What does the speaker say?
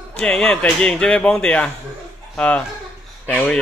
紧紧，地基这边摸著啊，啊，电话。